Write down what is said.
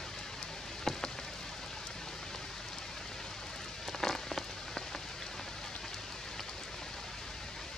(no speech)